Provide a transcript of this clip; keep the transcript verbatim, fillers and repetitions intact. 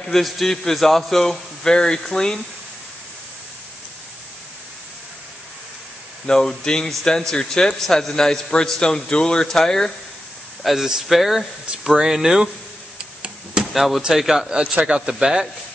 This Jeep is also very clean. No dings, dents, or chips. Has a nice Bridgestone Dueler tire as a spare. It's brand new. Now we'll take out, uh, check out the back.